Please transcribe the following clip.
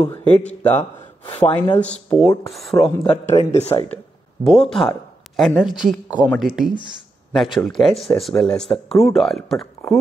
Hit the final support from the trend decider. Both are energy commodities, natural gas as well as the crude oil. But crude